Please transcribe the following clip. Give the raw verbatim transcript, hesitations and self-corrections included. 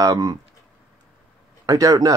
Um, I don't know.